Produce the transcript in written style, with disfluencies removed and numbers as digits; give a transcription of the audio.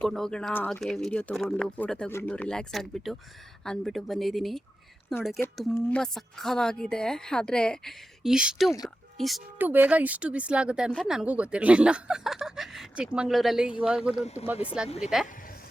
ಹೋಗೋಣ, ಹಾಗೆ ವಿಡಿಯೋ ತೊಗೊಂಡು ಫೋಟೋ ತೊಗೊಂಡು ರಿಲ್ಯಾಕ್ಸ್ ಆಗಿಬಿಟ್ಟು ಅಂದ್ಬಿಟ್ಟು ಬಂದಿದ್ದೀನಿ. ನೋಡೋಕ್ಕೆ ತುಂಬ ಸಕ್ಕತ್ತಾಗಿದೆ. ಆದರೆ ಇಷ್ಟು ಇಷ್ಟು ಬೇಗ ಇಷ್ಟು ಬಿಸಿಲಾಗುತ್ತೆ ಅಂತ ನನಗೂ ಗೊತ್ತಿರಲಿಲ್ಲ. ಚಿಕ್ಕಮಂಗ್ಳೂರಲ್ಲಿ ಇವಾಗೂ ತುಂಬ ಬಿಸಿಲಾಗ್ಬಿಟ್ಟಿದೆ.